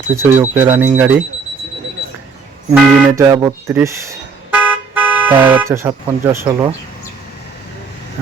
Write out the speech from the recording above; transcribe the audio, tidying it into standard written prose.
কিছুই ওকে, রানিং গাড়ি। ইঞ্জিন এটা 32, টায়ার হচ্ছে 750 16।